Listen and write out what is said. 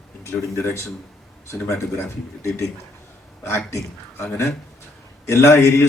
Including direction, cinematography, editing, acting, അങ്ങനെ എല്ലാ area.